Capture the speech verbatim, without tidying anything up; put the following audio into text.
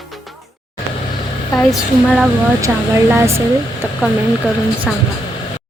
Guys, तुम्हाला watch आवडला असेल तर कमेंट करून सांगा.